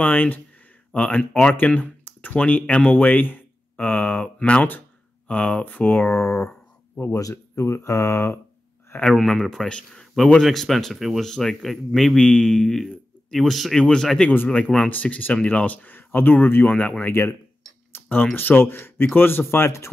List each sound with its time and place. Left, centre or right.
0.0 s speech: left
4.4 s speech: centre
5.9 s speech: left
7.2 s speech: left
9.0 s speech: centre
10.4 s speech: centre
11.2 s speech: centre
13.7 s speech: centre
14.9 s speech: left
17.0 s speech: left
19.4 s speech: left